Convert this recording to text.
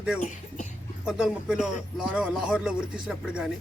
దేవ్ 1930లో లాహోర్లో ఉరి తీసినప్పుడు కానీ.